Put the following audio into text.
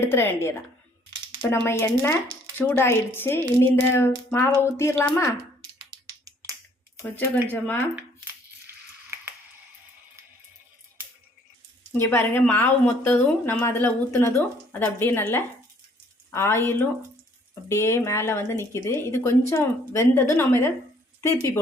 எடுத்துட வேண்டியதான். இப்போ நம்ம எண்ணெய் சூடாயிடுச்சு. இனி இந்த மாவை ஊற்றிடலாமா? கொஞ்சம் கொஞ்சமாக. இங்கே பாருங்கள், மாவு மொத்ததும் நம்ம அதில் ஊற்றுனதும் அது அப்படியே நல்ல ஆயிலும் அப்படியே மேலே வந்து நிற்கிது. இது கொஞ்சம் வெந்ததும் நம்ம இதை திருப்பி.